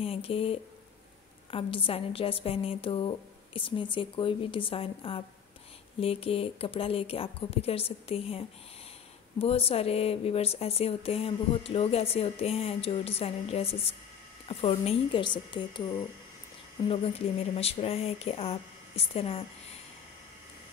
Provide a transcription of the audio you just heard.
हैं कि आप डिज़ाइनर ड्रेस पहने तो इसमें से कोई भी डिज़ाइन आप लेके, कपड़ा लेके आप कॉपी कर सकते हैं। बहुत सारे व्यूअर्स ऐसे होते हैं, बहुत लोग ऐसे होते हैं जो designer dresses afford नहीं कर सकते, तो उन लोगों के लिए मेरा मशवरा है कि आप इस तरह।